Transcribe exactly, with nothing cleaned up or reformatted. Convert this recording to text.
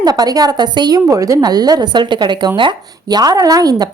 இந்த பரிகாரத்தை செய்யும் பொழுது நல்ல ரிசல்ட் கிடைக்குங்க. யாரெல்லாம் இந்த